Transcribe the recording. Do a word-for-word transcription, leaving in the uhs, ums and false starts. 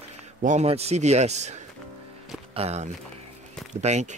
Walmart, C V S, um, the bank.